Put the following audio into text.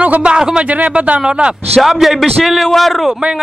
Anunka baxar kuma jirnay, baddaan noo dhaaf. Shaabjay bishiili waru.